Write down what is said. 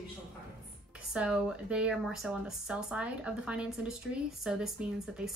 So they are more so on the sell side of the finance industry. So this means that they